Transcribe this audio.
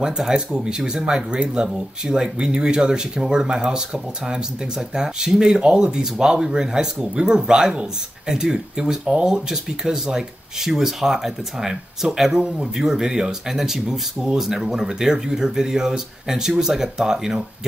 Went to high school with me. She was in my grade level. She like, we knew each other. She came over to my house a couple times and things like that. She made all of these while we were in high school. We were rivals. And dude, it was all just because like she was hot at the time. So everyone would view her videos, and then she moved schools and everyone over there viewed her videos. And she was like a thought, you know,